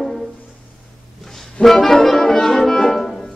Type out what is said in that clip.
(no speech)